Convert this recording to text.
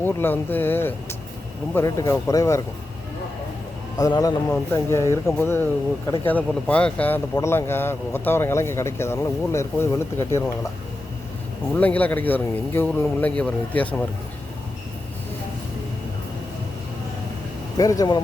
ஊரில் வந்து ரொம்ப ரேட்டு குறைவாக இருக்கும். அதனால் நம்ம வந்து அங்கே இருக்கும்போது கிடைக்காத பொருள் பாகக்காய், அந்த புடலங்காய், கொத்தவரங்காய்லாம் இங்கே கிடைக்காது. அதனால் ஊரில் இருக்கும்போது வெளுத்து கட்டிடணும். அதெல்லாம் முள்ளங்கிலாம் கிடைக்குது பாருங்க. எங்கள் ஊரில் முள்ளங்கி பாருங்கள், வித்தியாசமாக இருக்குது. பேரிச்சம்பழம்.